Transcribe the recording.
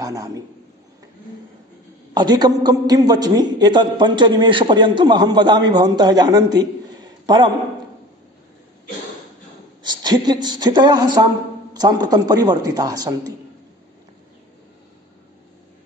जानामि। अधिकं किं वच्मि, एतत् पञ्चनिमेषपर्यन्तम् अहं वदामि, भवन्तः जानन्ति, परं स्थितयः साम्प्रतं परिवर्तिताः सन्ति।